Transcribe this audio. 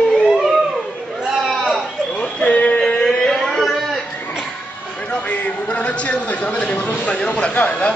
Bueno, muy buenas noches, nos avisaron que tenemos un compañero por acá, ¿verdad?